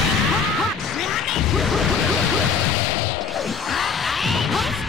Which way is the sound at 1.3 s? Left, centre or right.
Left.